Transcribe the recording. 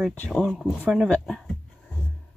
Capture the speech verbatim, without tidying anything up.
Bridge or in front of it.